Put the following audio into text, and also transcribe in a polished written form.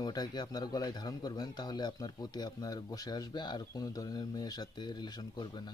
ওটাকে আপনারা গলায় ধারণ করবেন, তাহলে আপনার প্রতি আপনার বসে আসবে, আর কোনো ধরনের মেয়ের সাথে রিলেশন করবে না।